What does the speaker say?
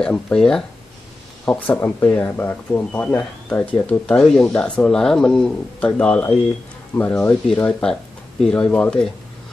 អំពែ60អំពែបាទខ្ពស់បំផុតណាតែជាទូទៅយើងដាក់សូឡាមិនទៅដល់អី100 280 200វ៉ុលទេ។